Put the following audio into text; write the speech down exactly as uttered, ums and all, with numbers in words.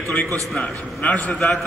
Toliko snažno. Naš zadatak